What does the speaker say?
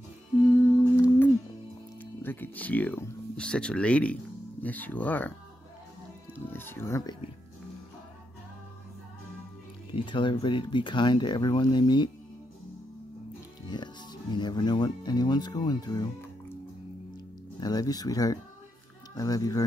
Look at you. You're such a lady. Yes, you are. Yes, you are, baby. Can you tell everybody to be kind to everyone they meet? Yes. You never know what anyone's going through. I love you, sweetheart. I love you very